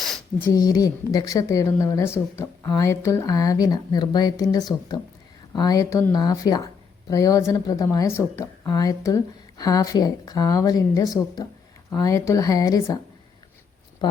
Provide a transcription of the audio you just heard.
ജീരീൻ രക്ഷ തേടുന്നവരുടെ സൂക്തം. ആയത്തുൽ ആവിന നിർഭയത്തിന്റെ സൂക്തം. ആയത്തുൽ നാഫിഅ പ്രയോജനപ്രദമായ സൂക്തം. ആയത്തുൽ ഹാഫിയ കാവലിന്റെ സൂക്തം. ആയത്തുൽ ഹാരിസ.